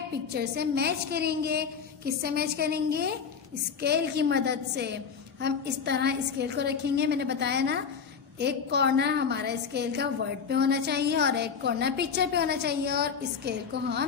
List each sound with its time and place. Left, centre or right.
0.3 s a woman's voice: centre